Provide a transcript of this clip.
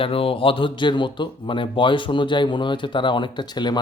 যেন অধৈর্যের মতো, মানে বয়স অনুযায়ী মনে হয়েছে তারা অনেকটা ছেলে।